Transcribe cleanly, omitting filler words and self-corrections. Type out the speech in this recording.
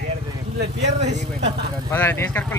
Le pierdes. Sí, güey, no, O sea, le tienes que dar.